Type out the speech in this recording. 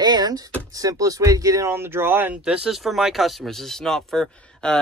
And simplest way to get in on the draw, and this is for my customers. This is not for